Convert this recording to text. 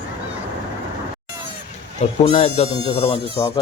तर पुन्हा एकदा तुमच्या सर्वांचं स्वागत.